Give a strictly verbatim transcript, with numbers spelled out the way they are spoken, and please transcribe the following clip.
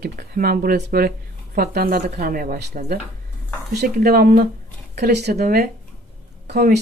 Gibi hemen burası böyle ufaktan daha da karmaya başladı. Bu şekilde devamlı karıştırdım ve kavurma.